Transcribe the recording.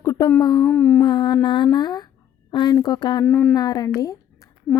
కుటుంబం మా నాన్న, ఆయనకు ఒక అన్న ఉన్నారండి. మా.